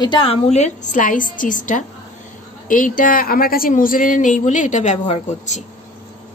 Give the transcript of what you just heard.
এটা আমুলের স্লাইস চিজটা, এইটা আমার কাছে মোজারেলা নেই বলে এটা ব্যবহার করছি।